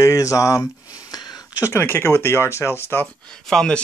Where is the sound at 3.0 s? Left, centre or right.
Centre.